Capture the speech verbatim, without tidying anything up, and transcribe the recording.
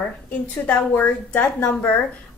Into that word, that number.